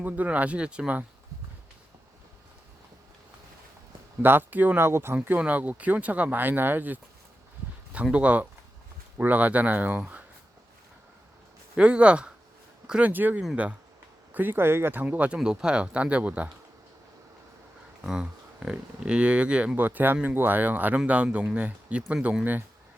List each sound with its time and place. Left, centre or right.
0.0 s speech: right
4.2 s speech: right
4.8 s speech: right
5.1 s speech: right
8.1 s speech: centre
11.8 s speech: centre; by 15.0 s right
15.0 s speech: centre
18.0 s speech: centre